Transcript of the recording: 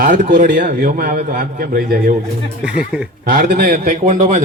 હાર્દ કોરડિયા વ્યોમાં આવે તો હાર્દ કેમ રહી જાય એવું કેમ? હાર્દને ટેકવોન્ડોમાં જ.